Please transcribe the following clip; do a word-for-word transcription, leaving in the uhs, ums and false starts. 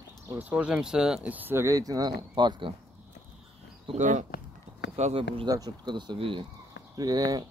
Разхождам се из алеите на парка. Тук Да. показва Божидарчо, тук да се види. Тук е.